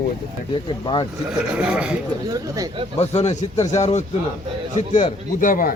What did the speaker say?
હોય તો 1 12 70 70 270 ચાર વસ્તુના 70 બુધાભાઈ.